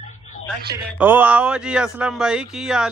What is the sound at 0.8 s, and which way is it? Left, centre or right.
Speech, centre.